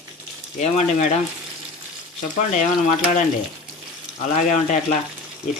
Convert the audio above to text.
ఏమండి మేడం, చెప్పండి, ఏమైనా మాట్లాడండి. అలాగే ఉంటే ఎట్లా?